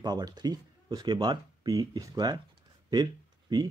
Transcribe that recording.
Power 3, उसके बाद P square, फिर पी।